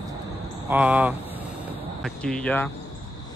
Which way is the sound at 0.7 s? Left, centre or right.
Centre.